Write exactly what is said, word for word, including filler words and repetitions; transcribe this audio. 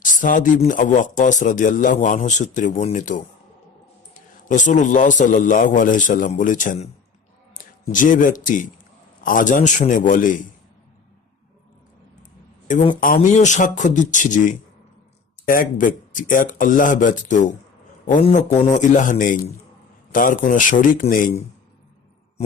সাদ ইবন আবু ওয়াক্কাস রাদিয়াল্লাহু আনহু সূত্রে বর্ণিত, রাসূলুল্লাহ সাল্লাল্লাহু আলাইহি সাল্লাম বলেছেন, যে ব্যক্তি আজান শুনে বলে, এবং আমিও সাক্ষ্য দিচ্ছি যে এক ব্যক্তি এক আল্লাহ ব্যতীত অন্য কোনো ইলাহ নেই, তার কোনো শরিক নেই।